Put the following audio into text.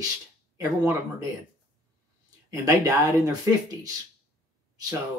Every one of them are dead. And they died in their 50s. So.